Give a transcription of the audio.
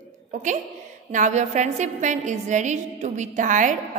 Okay, now your friendship band is ready to be tied.